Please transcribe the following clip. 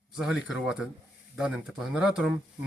Взагалі керувати даним теплогенератором.